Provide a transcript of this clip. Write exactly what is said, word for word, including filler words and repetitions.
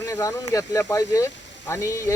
जाणून घेतल्या पाहिजे आणि.